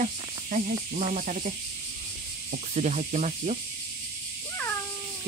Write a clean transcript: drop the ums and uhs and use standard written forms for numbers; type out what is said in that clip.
はいはい、うまうま食べて。お薬入ってますよ。